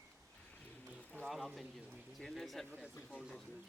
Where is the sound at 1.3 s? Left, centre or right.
Centre.